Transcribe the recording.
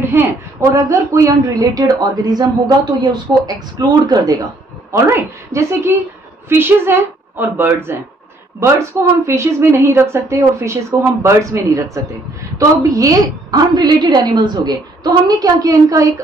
हैं और अगर कोई अनरिलेटेड ऑर्गेनिज्म होगा तो ये उसको एक्सक्लूड कर देगा। ऑलराइट, जैसे कि फिशेज हैं और बर्ड्स हैं, बर्ड्स को हम फिशेज में नहीं रख सकते और फिशेज को हम बर्ड्स में नहीं रख सकते। तो अब ये अनरिलेटेड एनिमल्स हो गए। तो हमने क्या किया, इनका एक